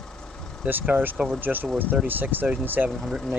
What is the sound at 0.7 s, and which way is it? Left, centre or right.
Speech, right.